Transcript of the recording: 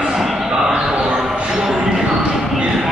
Bound for Chuo in.